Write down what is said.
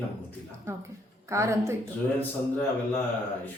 ನಮ್ಗೆ ಗೊತ್ತಿಲ್ಲ. Okay, car ಅಂತೂ ಇತ್ತು. ಜುವೆಲ್ಸ್ ಅಂದ್ರೆ ಅವೆಲ್ಲ.